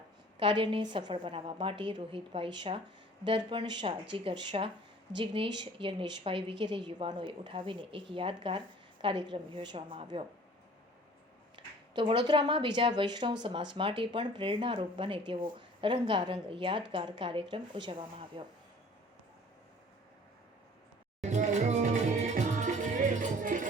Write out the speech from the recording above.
કાર્યને સફળ બનાવવા માટે રોહિતભાઈ શાહ, દર્પણ શાહ, જીગર શાહ, જિગ્નેશ, યજ્ઞેશભાઈ વગેરે યુવાનોએ ઉઠાવીને એક યાદગાર કાર્યક્રમ યોજવામાં આવ્યો. તો વડોદરામાં બીજા વૈષ્ણવ સમાજ માટે પણ પ્રેરણારૂપ બને તેવો રંગારંગ યાદગાર કાર્યક્રમ ઉજવવામાં આવ્યો.